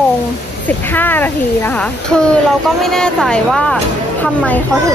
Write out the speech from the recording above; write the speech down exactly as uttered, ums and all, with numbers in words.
งสิบห้านาทีนะคะ คือเราก็ไม่แน่ใจว่าทำไมเขาถึง